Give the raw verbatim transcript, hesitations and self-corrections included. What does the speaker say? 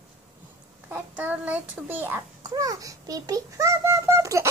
I don't like to be a cry baby.